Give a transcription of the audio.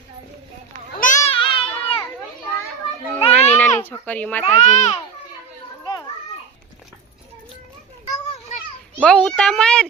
નાની નાની છોકરીઓ માતાજીની બહુ ઉતામળ.